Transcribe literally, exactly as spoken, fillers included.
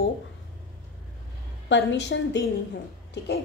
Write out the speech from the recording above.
Permission देनी हो, ठीक है।